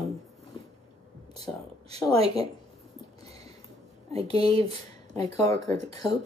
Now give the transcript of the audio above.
So she'll like it. I gave my coworker the coat.